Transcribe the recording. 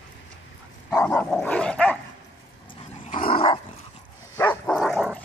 (no speech)